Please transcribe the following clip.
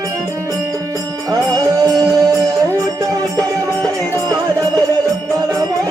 उठ उठ रे माळी.